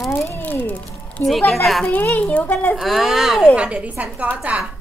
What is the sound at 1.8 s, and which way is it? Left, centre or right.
Speech, left.